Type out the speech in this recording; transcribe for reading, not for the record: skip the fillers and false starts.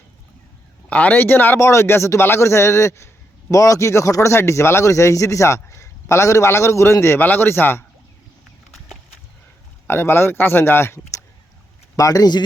আর এই যে আর বড় হয়ে গেছে, তুই বালা করিস। বড় কি খটখটে সাইড দিছে, বালা করিস, হিসি দিছা, বালা করে বালা করে ঘুরেন দে, বালা করিসা। আরে বালা করে কাঁচাই দা, বালতির হিসি।